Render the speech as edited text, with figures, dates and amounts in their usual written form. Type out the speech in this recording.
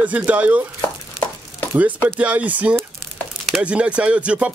Rezilta yo, respekte Ayisyen. Yo di nèg sa yo di yo pap.